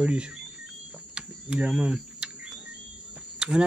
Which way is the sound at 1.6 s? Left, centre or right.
Right.